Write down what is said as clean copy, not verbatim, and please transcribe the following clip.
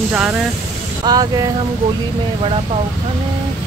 जा रहे हैं, आ गए हम गोली में वड़ा पाव खाने।